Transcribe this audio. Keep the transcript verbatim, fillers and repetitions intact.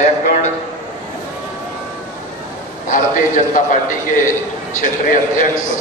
Bharatiya Janata party के क्षेत्रीय अध्यक्ष।